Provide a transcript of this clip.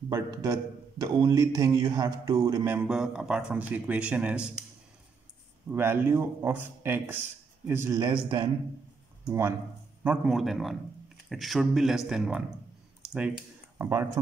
But the only thing you have to remember apart from this equation is value of x is less than 1, not more than 1. It should be less than 1, right? Apart from